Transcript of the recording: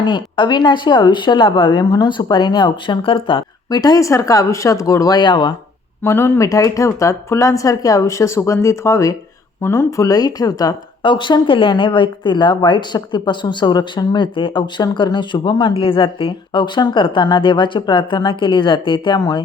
आणि अविनाशी आयुष्य लाभावे म्हणून सुपारीने औक्षण करतात. मिठाईसारखा आयुष्यात गोडवा यावा म्हणून मिठाई ठेवतात. फुलांसारखे आयुष्य सुगंधित व्हावे म्हणून फुलंही ठेवतात. औक्षण केल्याने व्यक्तीला वाईट शक्तीपासून संरक्षण मिळते. औक्षण करणे शुभ मानले जाते. औक्षण करताना देवाची प्रार्थना केली जाते, त्यामुळे.